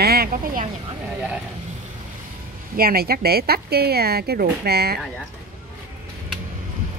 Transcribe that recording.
À, có cái dao nhỏ này. Dạ. Dao này chắc để tách cái ruột ra. Dạ.